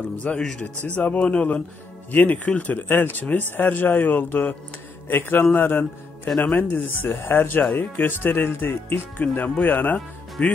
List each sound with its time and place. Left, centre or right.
0.3 s speech: centre
0.8 s speech: left
2.9 s speech: left
10.4 s speech: left